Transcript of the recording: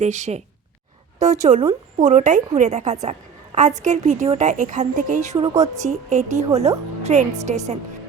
উদ্দেশ্যে। তো চলুন পুরোটাই ঘুরে দেখা যাক। আজকের ভিডিওটা এখান থেকেই শুরু করছি। এটি হলো ট্রেন স্টেশন।